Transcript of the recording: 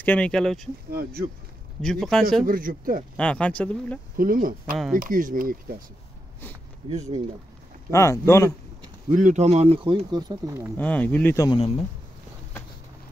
Skameykalar uchun? Ha, jup. Jupi qancha? Bir jupda. Ha, qanchada bular? Pulimi? Ha. 200 ming ikkitasi. 100 mingdan. Ha, dona. Gulli tomonini qo'ying, ko'rsating. Ha, gulli tomondanmi?